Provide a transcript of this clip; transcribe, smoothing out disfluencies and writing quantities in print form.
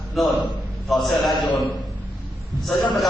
โน่นถอดเสื้อแล้วโยน เสื้อประจ